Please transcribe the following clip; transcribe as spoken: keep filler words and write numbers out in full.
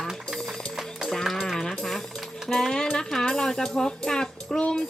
จ้านะคะ และนะคะเราจะพบกับกลุ่ม